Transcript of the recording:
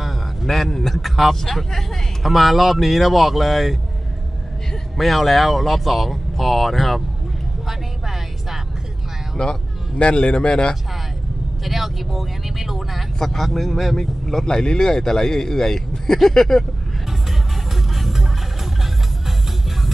แน่นนะครับ ถ้ามารอบนี้นะบอกเลย ไม่เอาแล้วรอบสองพอนะครับ เพราะนี่บ่าย 3:30แล้ว เนาะแน่นเลยนะแม่นะ ใช่ จะได้ออกกี่โมงยังนี่ไม่รู้นะ สักพักนึงแม่ไม่รถไหลเรื่อยๆ แต่ไหลเอื่อยๆ